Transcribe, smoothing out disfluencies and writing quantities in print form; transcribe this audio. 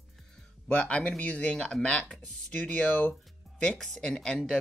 But I'm going to be using MAC Studio Fix in NW.